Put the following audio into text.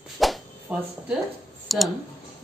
First sum.